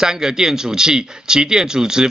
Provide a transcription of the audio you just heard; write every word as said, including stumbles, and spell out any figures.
三个电阻器，其电阻值。